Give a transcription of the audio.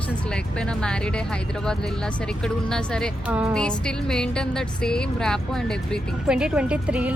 లేకపోయినా, మ్యారీడ్ హైదరాబాద్ వెళ్ళినా సరే, ఇక్కడ ఉన్నా సరే, they still maintain that same rapport and everything. 2023.